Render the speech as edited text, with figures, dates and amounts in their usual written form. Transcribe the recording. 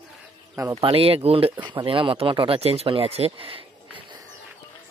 நம்ம பழைய கூண்டு பார்த்திங்கன்னா மொத்தமாக டோட்டலாக சேஞ்ச் பண்ணியாச்சு.